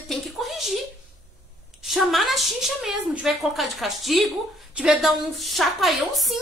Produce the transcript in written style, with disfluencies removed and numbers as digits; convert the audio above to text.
Tem que corrigir. Chamar na chincha mesmo. Tiver que colocar de castigo, tiver que dar um chacoalhão, sim.